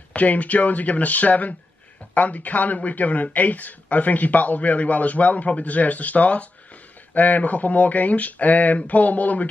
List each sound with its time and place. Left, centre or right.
0.1 s speech: left